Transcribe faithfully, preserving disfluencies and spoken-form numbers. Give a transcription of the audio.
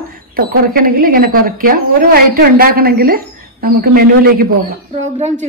കുറയ്ക്കണമെങ്കിൽ ഇങ്ങനെ കുറയ്ക്കുക. ഓരോ ഐറ്റം ഉണ്ടാക്കണമെങ്കിൽ നമുക്ക് മെനുവിലേക്ക് പോകാം. പ്രോഗ്രാം.